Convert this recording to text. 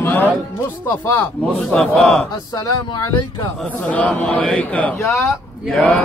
Mustafa. Mustafa. Assalamu alayka. Assalamu alayka. Ya. Ya.